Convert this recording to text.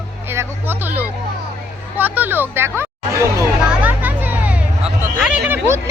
এ দেখো কত লোক, কত লোক দেখো। আরে এখানে ভূত।